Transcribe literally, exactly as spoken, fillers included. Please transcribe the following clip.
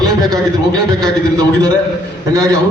ಬರಲೇಬೇಕಾಗಿದ್ರು, ಹೋಗ್ಲೇಬೇಕಾಗಿದ್ರಿಂದ ಹೋಗಿದ್ದಾರೆ. ಹಂಗಾಗಿ ಅವರು.